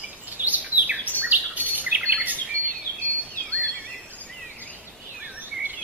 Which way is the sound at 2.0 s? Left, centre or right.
Right.